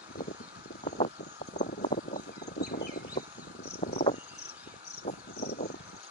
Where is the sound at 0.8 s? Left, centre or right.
Left.